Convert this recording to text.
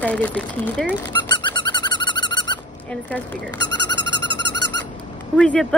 Side is a teether, and it's got a speaker. Who is it?